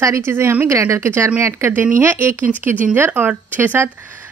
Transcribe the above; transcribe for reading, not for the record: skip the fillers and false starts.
सारी चीज़ें हमें ग्राइंडर के जार में ऐड कर देनी है। 1 इंच की जिंजर और 6-7